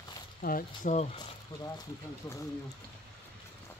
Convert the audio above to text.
All right, so we're back in Pennsylvania.